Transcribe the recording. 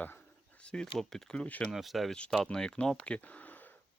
Світло підключене, все від штатної кнопки.